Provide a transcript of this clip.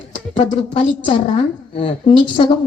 10 రూపాయలు ఇచ్చారా? నీకు సగం.